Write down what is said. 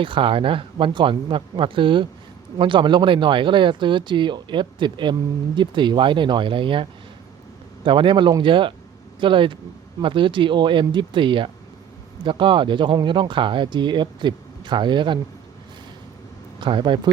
ขายนะ วันก่อนมาซื้อ วันก่อนมันลงมาหน่อยๆก็เลยซื้อ GF 10 M 24ไว้หน่อยๆอะไรเงี้ย แต่วันนี้มันลงเยอะ ก็เลยมาซื้อ GOM 24อ่ะ แล้วก็เดี๋ยวจะคงจะต้องขาย GF 10ขายเลยแล้วกัน ขายไปเพื่อ